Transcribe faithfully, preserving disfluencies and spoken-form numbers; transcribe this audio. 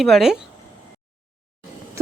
বারে।